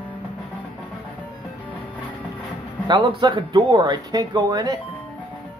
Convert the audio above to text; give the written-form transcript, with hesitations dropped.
That looks like a door. I can't go in it.